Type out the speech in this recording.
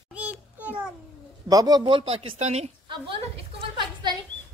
बाबू अब बोल पाकिस्तानी। अब बोल, इसको बोल पाकिस्तानी।